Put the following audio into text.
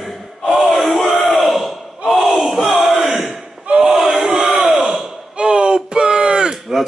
I will obey! I will obey! That's